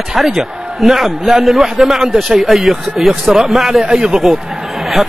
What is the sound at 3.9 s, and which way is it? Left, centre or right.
Speech, centre.